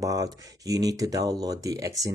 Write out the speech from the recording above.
About you need to download the